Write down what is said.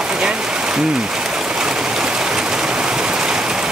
Again.